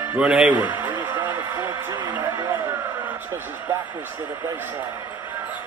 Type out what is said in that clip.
Gordon Hayward. Because his back was to the baseline.